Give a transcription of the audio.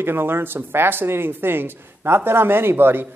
Going to learn some fascinating things. Not that I'm anybody,